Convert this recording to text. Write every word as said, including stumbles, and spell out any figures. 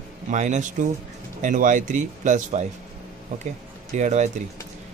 minus two and y three plus five okay divide by three.